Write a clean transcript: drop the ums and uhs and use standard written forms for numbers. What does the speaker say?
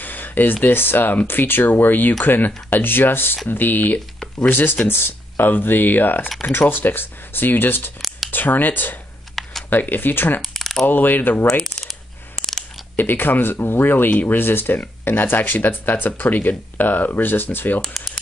Is this feature where you can adjust the resistance of the control sticks. So you just turn it, like if you turn it all the way to the right, it becomes really resistant, and that's actually that's a pretty good resistance feel.